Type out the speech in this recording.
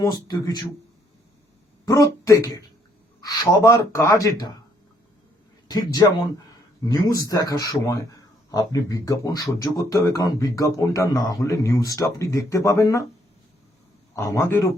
সমস্ত কিছু প্রত্যেকের, সবার কাজ এটা। ঠিক যেমন নিউজ দেখার সময় আপনি বিজ্ঞাপন সহ্য করতে হবে, কারণ বিজ্ঞাপনটা না হলে নিউজটা আপনি দেখতে পাবেন না। আমাদেরও।